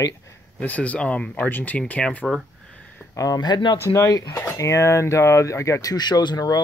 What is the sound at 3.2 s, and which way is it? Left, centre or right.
Speech, left.